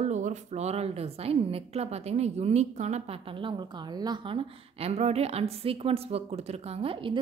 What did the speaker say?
Over floral design. நெக்கில் பார்த்தீங்கன்னா யூனிக்கான பேட்டர்னில் உங்களுக்கு அழகான embroidery and sequence work கொடுத்துருக்காங்க. இந்த